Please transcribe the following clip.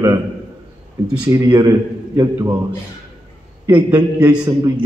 En toe sê die Here, jou dwaas, jy dink jy's in beheer.